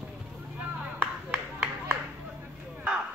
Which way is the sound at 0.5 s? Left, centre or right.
Centre.